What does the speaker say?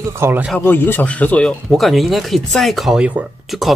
这个烤了差不多1个小时左右，我感觉应该可以再烤一会儿，就烤。